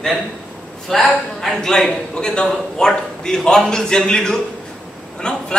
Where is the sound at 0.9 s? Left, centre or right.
Centre.